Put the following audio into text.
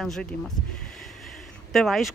Žaidimas. Tai va, iš